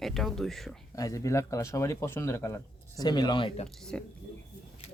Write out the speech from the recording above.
এটাও 200। এই যে ব্ল্যাক কালার, সবারই পছন্দের colour, semi long এটা।